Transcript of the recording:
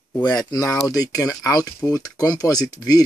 Where now they can output composite video.